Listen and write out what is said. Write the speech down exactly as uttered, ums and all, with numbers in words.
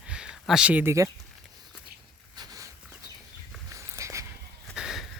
আসি এদিকে।